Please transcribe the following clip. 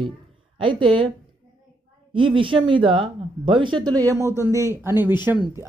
అయితే ఈ విషయం మీద భవిష్యత్తులో ఏమవుతుంది అనే విషయం.